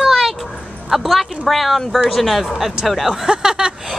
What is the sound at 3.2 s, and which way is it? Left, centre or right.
Speech, centre.